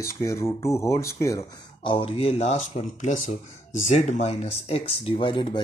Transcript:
Square root 2 whole square, और ये last one plus z minus x divided by।